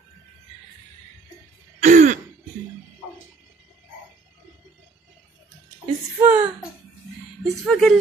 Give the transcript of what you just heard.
Isfa. Isfa.